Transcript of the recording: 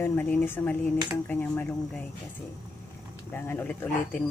Yun, malinis na malinis ang kanyang malunggay kasi kailangan ulit-ulitin.